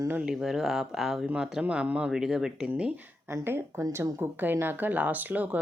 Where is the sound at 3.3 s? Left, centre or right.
Right.